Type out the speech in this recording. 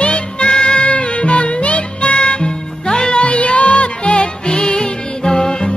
Bonita, solo yo te pido.